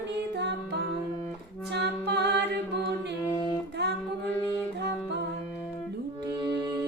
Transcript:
ধাপা, চাপার বনে ধাকনি ধাপা লুটি।